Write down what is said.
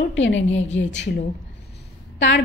টেনে নিয়ে গিয়েছিল। তার।